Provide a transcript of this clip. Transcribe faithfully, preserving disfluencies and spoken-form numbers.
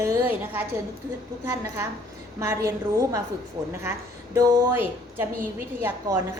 เลยนะคะ เชิญทุกทุกท่านนะคะ มาเรียนรู้มาฝึกฝนนะคะ โดยจะมีวิทยากรนะคะ